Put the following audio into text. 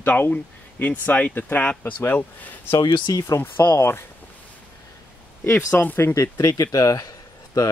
Down inside the trap as well. So you see from far if something did trigger the